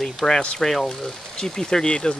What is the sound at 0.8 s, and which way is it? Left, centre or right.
Speech, centre.